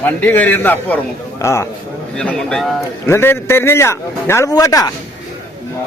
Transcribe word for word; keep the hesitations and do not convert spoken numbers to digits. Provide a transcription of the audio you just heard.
വണ്ടി കയറിയിരുന്ന അപ്പം ഉറങ്ങും. ആ. ക്ഷീണം കൊണ്ടേ. എന്നിട്ട് തരുന്നില്ല, ഞങ്ങൾ പോവാട്ടാ.